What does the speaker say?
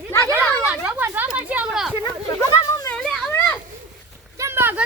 ના, વાંધો વાંધો પછી હમણાં. બાબા, હું મેલે આવડે. કેમ?